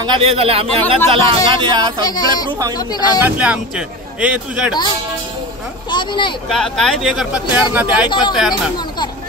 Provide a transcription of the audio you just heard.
हांगात हे जाले, आमी हांगात जाला, हांगात हे आहा, सगळे प्रूफ हांगातले आमचे A to Z. काय हे करपाक तयार ना, ते आयकपाक तयार ना.